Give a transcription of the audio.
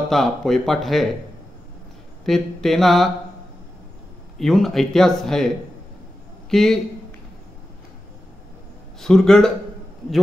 आता पोयपाट है ते तेना येऊन इतिहास है कि सुरगढ़ जो।